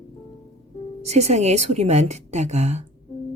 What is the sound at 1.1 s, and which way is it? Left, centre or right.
Speech, right.